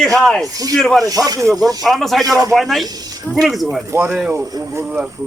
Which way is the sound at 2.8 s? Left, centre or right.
Right.